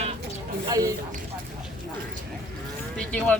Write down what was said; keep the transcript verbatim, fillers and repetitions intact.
ไอ้ จริงๆว่า